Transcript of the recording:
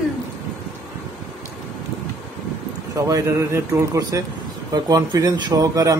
সবাই এটা নিয়ে ট্রোল করছে, কনফিডেন্স সহকারে।